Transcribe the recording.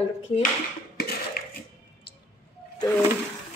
रखी है। तो।